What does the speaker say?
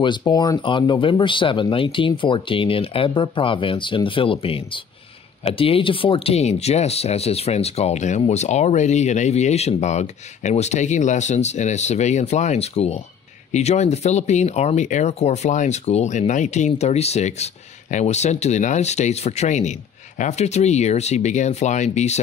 Was born on November 7, 1914 in Abra Province in the Philippines. At the age of 14, Jess, as his friends called him, was already an aviation bug and was taking lessons in a civilian flying school. He joined the Philippine Army Air Corps Flying School in 1936 and was sent to the United States for training. After 3 years, he began flying B-17.